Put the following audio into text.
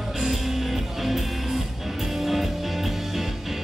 (no speech)